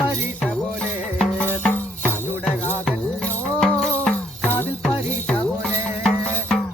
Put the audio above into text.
പരീക്ഷ പോലെ, കാതുടെ കാതല്ലോ കാതിൽ പരീക്ഷ പോലെ.